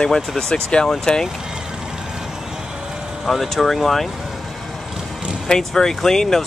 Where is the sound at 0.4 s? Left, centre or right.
Centre.